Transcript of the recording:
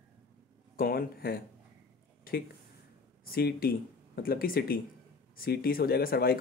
कौन है, ठीक। CT मतलब कि सिटी, CT से हो जाएगा सर्वाइकल।